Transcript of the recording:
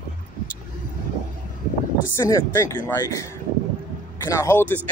Just sitting here thinking, like, can I hold this